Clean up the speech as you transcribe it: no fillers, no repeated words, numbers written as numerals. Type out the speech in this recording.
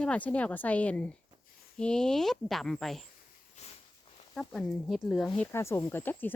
บ้าน Channel ก็ใส่อัน เห็ดดำไป กับอันเห็ดเหลืองเห็ดข่าส้มก็จักสิ